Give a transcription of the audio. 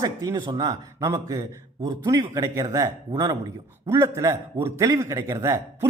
சக்தின்னு சொன்னால் நமக்கு ஒரு துணிவு கிடைக்கிறத உணர முடியும், உள்ளத்தில் ஒரு தெளிவு கிடைக்கிறத.